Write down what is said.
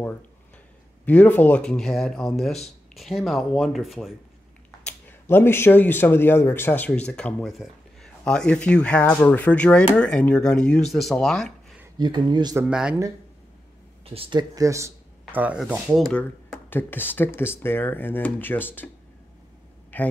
Beautiful looking head on this. Came out wonderfully. Let me show you some of the other accessories that come with it. If you have a refrigerator and you're going to use this a lot, you can use the magnet to stick this, the holder, to stick this there and then just hang.